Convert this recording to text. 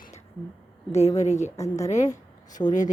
ದೇವರಿಗೆ, ಅಂದರೆ ಸೂರ್ಯ.